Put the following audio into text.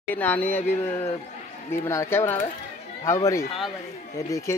नानी अभी भी बना रहा, क्या बना रहा है? भावबरी। ये देखिए।